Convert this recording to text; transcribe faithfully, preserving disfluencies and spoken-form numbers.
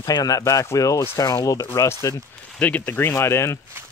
Paint on that back wheel is kind of a little bit rusted. Did get the green light in.